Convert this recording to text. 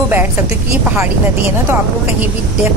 बैठ सकते हो, क्योंकि ये पहाड़ी नदी है ना, तो आपको कहीं भी डेप्थ।